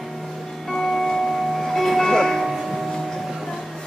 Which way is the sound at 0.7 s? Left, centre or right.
Centre.